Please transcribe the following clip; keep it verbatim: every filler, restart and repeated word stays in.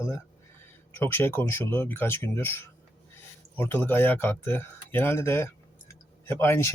Çok şey konuşuldu birkaç gündür. Ortalık ayağa kalktı. Genelde de hep aynı şey.